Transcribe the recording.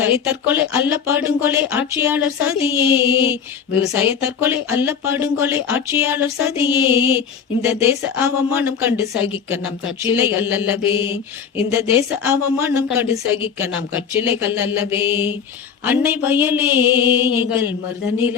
தற்கொலை அல்ல படுங்கொலை ஆட்சியாளர் சதியே. விவசாய தற்கொலை அல்ல படுங்கொலை ஆட்சியாளர் சதியே. இந்த தேச அவமானம் கண்டு சகிக்க நாம் கற்றிலை அல்லல்லவே. இந்த தேச அவமானம் கண்டு சகிக்க நாம் கற்றிலைகள் அல்லவே. அன்னை வயலே எங்கள் மருத நில.